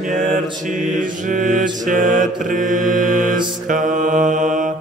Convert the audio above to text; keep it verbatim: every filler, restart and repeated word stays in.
Śmierci życie tryska.